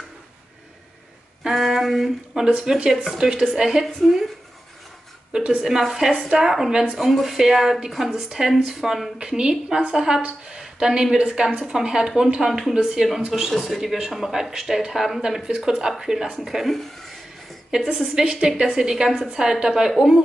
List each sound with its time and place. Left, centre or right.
1.5 s a sound: centre
2.4 s a woman's voice: centre
5.3 s a sound: centre
5.7 s a woman's voice: centre
9.2 s a woman's voice: centre
10.6 s a sound: centre
11.1 s a woman's voice: centre
17.6 s a woman's voice: centre
18.2 s a woman's voice: right